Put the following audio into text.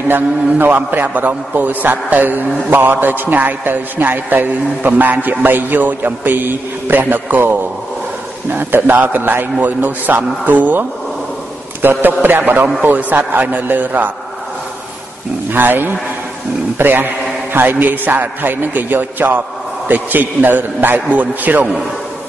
នឹងនាំព្រះបរមពោធិសត្វទៅបទៅឆ្ងាយទៅឆ្ងាយទៅប្រមាណជា3យោជន៍អំពីព្រះនគរណាទៅដល់កន្លែងមួយនោះសំគួរក៏ទុកព្រះបរមពោធិសត្វឲ្យនៅលើរថហើយព្រះហើយនាយសារថីនឹងគេយកចបទៅជីកនៅរណ្ដៅ4ជ្រុង។